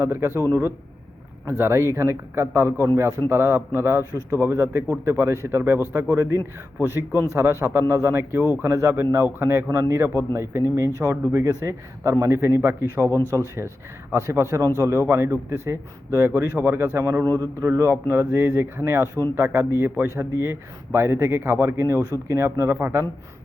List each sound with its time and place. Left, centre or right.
0.0 s speech: right
1.5 s speech: right
17.2 s a man's voice: right
19.2 s speech: centre
19.8 s speech: right